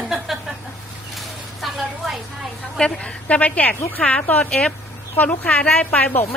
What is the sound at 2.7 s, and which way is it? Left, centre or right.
A woman's voice, centre.